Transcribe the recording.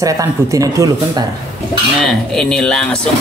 Seretan budine dulu bentar. Nah, ini langsung.